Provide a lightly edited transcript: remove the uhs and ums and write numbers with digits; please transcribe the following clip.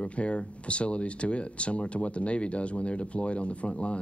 Repair facilities to it, similar to what the Navy does when they're deployed on the front line.